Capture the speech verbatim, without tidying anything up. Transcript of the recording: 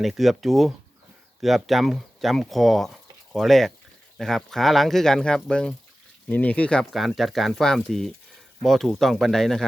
นี่เกือบจู เกือบจำจำคอขอแรกนะครับ ขาหลังคือกันครับเบิ้ง นี่นี่คือครับการจัดการฟาร์มที่บ่ถูกต้องปานใดนะครับ